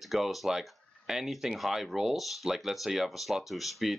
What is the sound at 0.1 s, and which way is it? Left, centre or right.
Speech, centre.